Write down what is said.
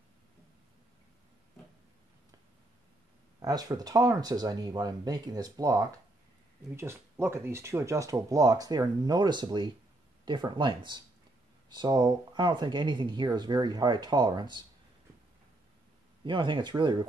As for the tolerances I need when I'm making this block, if you just look at these two adjustable blocks, they are noticeably different lengths. So I don't think anything here is very high tolerance. The only thing that's really